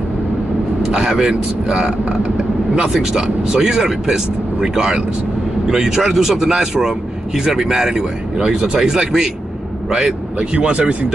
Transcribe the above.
I haven't, nothing's done. So he's gonna be pissed regardless. You know, you try to do something nice for him, he's gonna be mad anyway. You know, he's like me, right? Like he wants everything